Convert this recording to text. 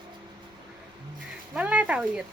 मला नाही ताव येत.